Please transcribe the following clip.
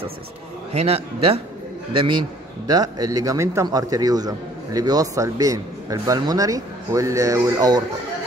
هنا ده مين؟ ده ال ligamentum arteriosum اللي بيوصل بين ال pulmonary والاورطه.